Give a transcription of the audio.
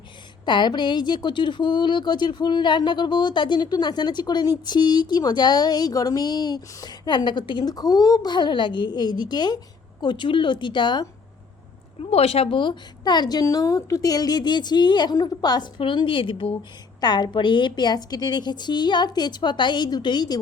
তারপরে এই যে কচুর ফুল রান্না করব, তার জন্য একটু নাচানাচি করে নিচ্ছি। কি মজা এই গরমে রান্না করতে কিন্তু খুব ভালো লাগে। এইদিকে কচুর লতিটা বসাবো, তার জন্য একটু তেল দিয়ে দিয়েছি, এখন একটু পাঁচফোড়ন দিয়ে দিব। তারপরে পেঁয়াজ কেটে রেখেছি আর তেজপাতা, এই দুটোই দেবো।